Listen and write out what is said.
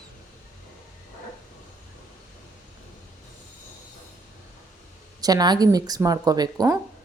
ಚೆನ್ನಾಗಿ ಮಿಕ್ಸ್ ಮಾಡ್ಕೋಬೇಕು.